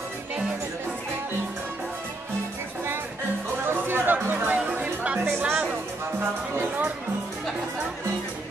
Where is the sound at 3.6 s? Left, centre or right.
Right.